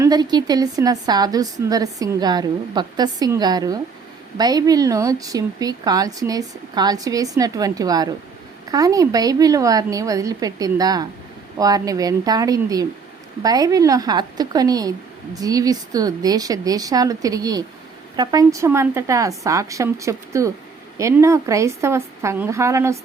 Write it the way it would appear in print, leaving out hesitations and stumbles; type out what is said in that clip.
అందరికీ తెలిసిన సాధు సుందర్ సింగ్ గారు, భక్త సింగ్ గారు బైబిల్ను చింపి కాల్చివేసినటువంటి వారు. కానీ బైబిల్ వారిని వదిలిపెట్టిందా? వారిని వెంటాడింది. బైబిల్ను హత్తుకొని జీవిస్తూ దేశ దేశాలు తిరిగి ప్రపంచమంతటా సాక్ష్యం చెప్తూ ఎన్నో క్రైస్తవ సంఘాలను.